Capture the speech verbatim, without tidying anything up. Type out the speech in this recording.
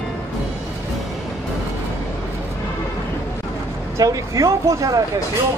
자, 우리 귀여운 포즈 하나 할게요. 귀여운.